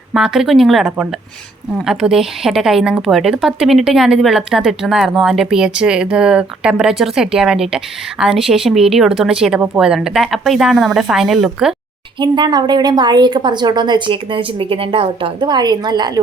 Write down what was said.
മാക്രി കുഞ്ഞുങ്ങൾ കിടപ്പുണ്ട്. അപ്പോൾ ഇതേ എന്റെ കയ്യിൽ നിന്ന് പോയിട്ട് ഇത് 10 മിനിറ്റ് ഞാനിത് വെള്ളത്തിനകത്ത് ഇട്ടിരുന്നായിരുന്നു, അതിന്റെ pH ഇത് ടെമ്പറേച്ചർ സെറ്റ് ചെയ്യാൻ വേണ്ടിയിട്ട്. അതിനുശേഷം വീഡിയോ എടുത്തുകൊണ്ട് ചെയ്തപ്പോൾ പോയതുണ്ട്. അപ്പോൾ ഇതാണ് നമ്മുടെ ഫൈനൽ ലുക്ക്. എന്താണ് അവിടെ ഇവിടെയും വാഴയൊക്കെ പറിച്ചോണ്ടോന്ന് വെച്ചേക്കുന്നത് ചിന്തിക്കുന്നുണ്ടാവും കേട്ടോ. ഇത് വാഴയൊന്നുമല്ല.